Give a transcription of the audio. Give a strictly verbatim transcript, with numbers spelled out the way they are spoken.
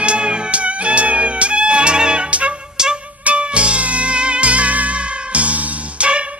(no speech)